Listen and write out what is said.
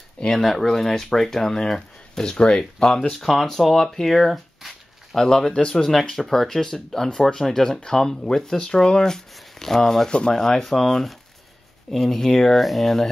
And that really nice breakdown there is great. This console up here, I love it. This was an extra purchase. It unfortunately doesn't come with the stroller. I put my iPhone in here, and I